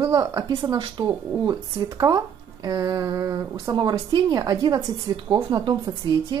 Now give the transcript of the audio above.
Было описано, что у цветка, у самого растения 11 цветков на одном соцветии.